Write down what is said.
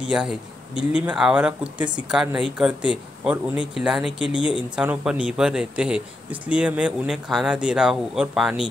दिया है। दिल्ली में आवारा कुत्ते शिकार नहीं करते और उन्हें खिलाने के लिए इंसानों पर निर्भर रहते हैं, इसलिए मैं उन्हें खाना दे रहा हूँ और पानी।